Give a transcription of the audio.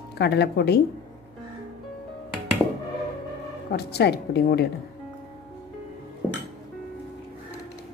കടലപ്പൊടി, കുറച്ച് അരിപ്പൊടിയും കൂടി ഇടും.